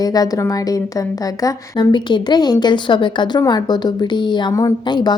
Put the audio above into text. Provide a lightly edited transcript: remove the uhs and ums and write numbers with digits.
ಹೇಗಾದರೂ ಮಾಡಿ ಅಂತಂದಾಗ, ನಂಬಿಕೆ ಇದ್ದರೆ ಏನು ಕೆಲಸ ಬೇಕಾದರೂ ಮಾಡ್ಬೋದು ಬಿಡಿ, ಅಮೌಂಟ್ನ ಈ.